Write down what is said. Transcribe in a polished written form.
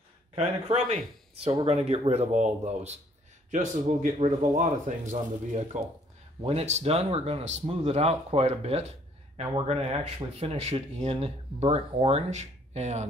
Kind of crummy. So we're going to get rid of all those, just as we'll get rid of a lot of things on the vehicle. When it's done, we're going to smooth it out quite a bit, and we're going to actually finish it in burnt orange and